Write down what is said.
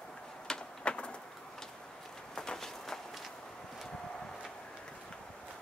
(no speech)